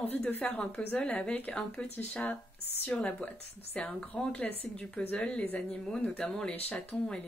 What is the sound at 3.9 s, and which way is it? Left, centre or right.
A man's voice, centre.